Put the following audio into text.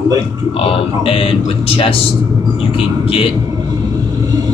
And with chest, you can get